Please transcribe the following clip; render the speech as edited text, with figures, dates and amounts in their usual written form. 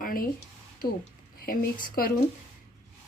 आणि तूप हे मिक्स करून.